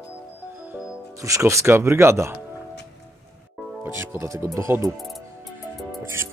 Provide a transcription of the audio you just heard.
Pruszkowska Brygada. Płacisz podatek od dochodu. Płacisz